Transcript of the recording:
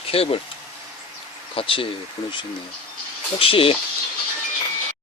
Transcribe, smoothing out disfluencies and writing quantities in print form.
케이블 같이 보내주셨네요. 혹시.